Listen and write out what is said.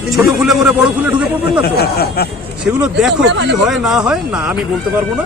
ছোট ফুলে করে বড় ফুলে ঢুকে পড়বেন না তো? সেগুলো দেখো কি হয় না হয়, না আমি বলতে পারবো না।